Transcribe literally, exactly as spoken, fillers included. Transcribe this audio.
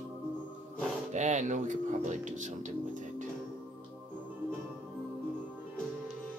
Then we could probably do something with it.